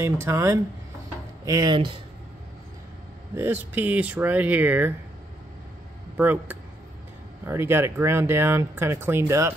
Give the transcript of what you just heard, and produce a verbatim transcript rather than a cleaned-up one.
Same time, and this piece right here broke. I already got it ground down, kind of cleaned up.